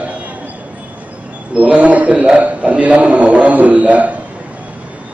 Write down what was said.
இந்த உலகம் மட்டும் இல்ல, தண்ணி இல்லாம நம்ம உடம்பு இல்ல.